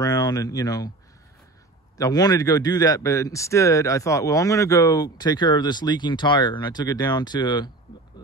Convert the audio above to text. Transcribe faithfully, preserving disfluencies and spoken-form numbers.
Around and, you know, I wanted to go do that, but instead I thought, well, I'm gonna go take care of this leaking tire. And I took it down to